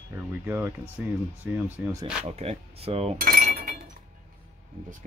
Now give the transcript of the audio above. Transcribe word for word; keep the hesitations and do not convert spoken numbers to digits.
Here we go. I can see him, see him, see him, see him. Okay, so I'm just